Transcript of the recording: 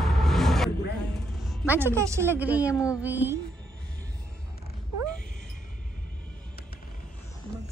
मानसी कैसी लग रही है मूवी?